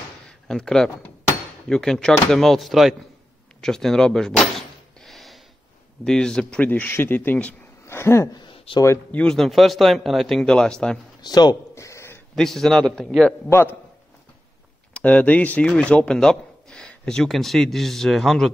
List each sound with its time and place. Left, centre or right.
0.3 s a sound: centre
1.7 s a man's voice: centre
3.6 s door: centre
6.0 s a man's voice: centre
6.7 s speech: left
7.8 s a sound: left
8.3 s a sound: left
9.1 s a man's voice: centre
9.4 s a man's voice: centre
11.1 s speech: left
11.7 s a sound: left
12.4 s a man's voice: centre
13.5 s speech: left
15.0 s speech: centre